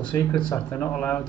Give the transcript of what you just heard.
Secrets Act, they're not allowed.